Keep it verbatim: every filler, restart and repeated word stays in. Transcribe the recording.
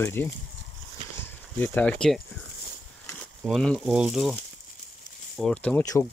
Söyleyeyim. Yeter ki onun olduğu ortamı çok.